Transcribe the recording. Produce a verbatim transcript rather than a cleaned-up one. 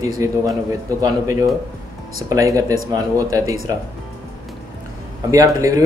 तीसरी दुकानों पे दुकानों पे जो सप्लाई करते हैं सामान, वो होता है तीसरा। अभी आप डिलीवरी।